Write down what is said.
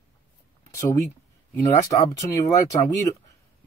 So we, you know, that's the opportunity of a lifetime.